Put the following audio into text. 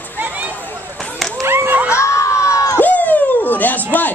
Woo! That's right.